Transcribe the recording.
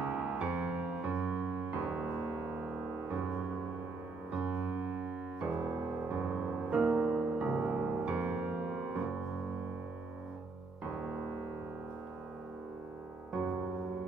(no speech)